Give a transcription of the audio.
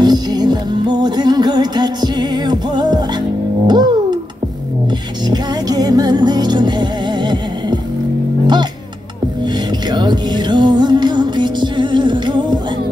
지난 모든 걸 다 지워 시각에만 의존해 경이로운 눈빛으로.